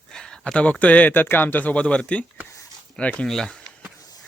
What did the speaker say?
आता बघतो हे येतात का आमच्यासोबत वरती ट्रॅकिंगला.